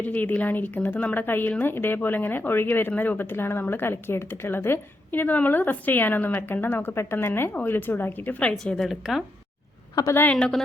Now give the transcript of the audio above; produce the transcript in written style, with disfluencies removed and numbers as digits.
ഒരു രീതിയിലാണ് ഇരിക്കുന്നത്. നമ്മുടെ കയ്യിൽ നിന്ന് ഇതേപോലെ ഇങ്ങനെ ഒഴുകി വരുന്ന രൂപത്തിലാണ് നമ്മൾ കലക്കിയെടുത്തിട്ടുള്ളത്. ഇനി ഇത് നമ്മൾ റെസ്റ്റ് ചെയ്യാനൊന്നും വെക്കണ്ട, നമുക്ക് പെട്ടെന്ന് തന്നെ ഓയിൽ ചൂടാക്കിയിട്ട് ഫ്രൈ ചെയ്തെടുക്കാം. അപ്പോൾ അതാ എണ്ണയൊക്കെ ഒന്ന്